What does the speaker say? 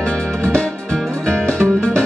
(no speech)